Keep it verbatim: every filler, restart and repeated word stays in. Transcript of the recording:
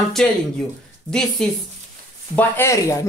I'm telling you, this is by area.